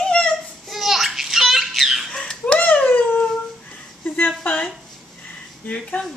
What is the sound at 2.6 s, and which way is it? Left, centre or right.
Dog, left.